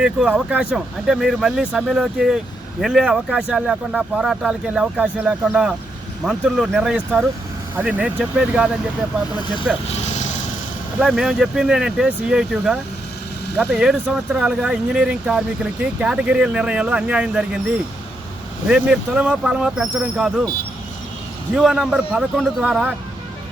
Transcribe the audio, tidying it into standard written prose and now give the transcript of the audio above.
మీకు అవకాశం అంటే మీరు మళ్ళీ సమ్మెలోకి వెళ్ళే అవకాశాలు లేకుండా, పోరాటాలకు వెళ్ళే అవకాశం లేకుండా మంత్రులు నిర్ణయిస్తారు. అది నేను చెప్పేది కాదని చెప్పే పాత్రలో చెప్పారు. అట్లా మేము చెప్పింది ఏంటంటే సిఐటియుగా గత 7 సంవత్సరాలుగా ఇంజనీరింగ్ కార్మికులకి కేటగిరీల నిర్ణయంలో అన్యాయం జరిగింది. రేపు మీరు తులమా పలమా పెంచడం కాదు, జీవో నంబర్ 11 ద్వారా.